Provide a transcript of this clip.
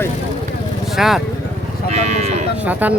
7 57।